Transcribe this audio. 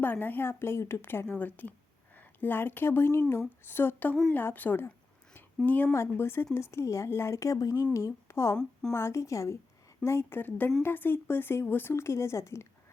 बाणा ह्या आपल्या यूट्यूब चॅनलवरती. लाडक्या बहिणींनो, स्वतःहून लाभ सोडा. नियमात बसत नसलेल्या लाडक्या बहिणींनी फॉर्म मागे घ्यावे, नाहीतर दंडासहित पैसे वसूल केले जातील.